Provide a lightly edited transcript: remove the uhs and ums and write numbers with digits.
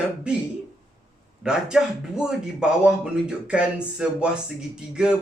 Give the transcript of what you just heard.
B, rajah 2 di bawah menunjukkan sebuah segitiga.